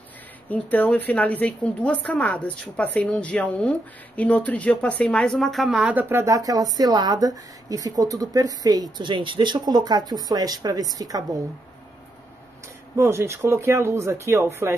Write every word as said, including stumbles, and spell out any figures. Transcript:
Então, eu finalizei com duas camadas, tipo, passei num dia um e no outro dia eu passei mais uma camada pra dar aquela selada e ficou tudo perfeito, gente. Deixa eu colocar aqui o flash pra ver se fica bom. Bom, gente, coloquei a luz aqui, ó, o flash.